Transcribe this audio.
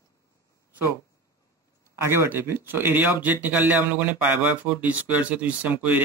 सो आगे बढ़ते हैं फिर। So area of jet निकाल लिया हम लोगों ने pi by 4 D square से, तो इससे हमको एरिया।